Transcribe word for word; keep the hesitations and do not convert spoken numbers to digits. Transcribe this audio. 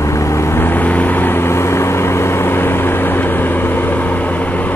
(no speech)